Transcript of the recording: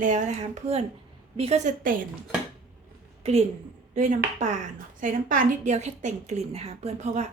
แล้วนะคะเพื่อนบีก็จะแต่ง กลิ่นด้วยน้ำปลาเนาะใส่น้ำปลานิดเดียวแค่แต่งกลิ่นนะคะ เพื่อนเพราะว่า